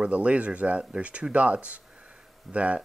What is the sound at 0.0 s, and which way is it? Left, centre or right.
Speech, right.